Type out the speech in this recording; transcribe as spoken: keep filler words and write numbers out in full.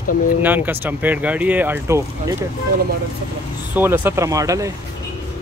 Non custom paid गाड़ी है, Alto, ठीक है, सोलह मॉडल, सत्रह सोलह सत्रह मॉडल है।